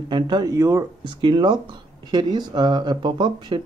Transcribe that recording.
Enter your screen lock. Here is a pop-up.